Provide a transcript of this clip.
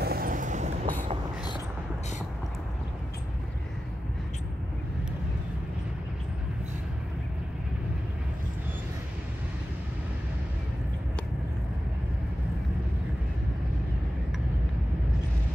(no speech)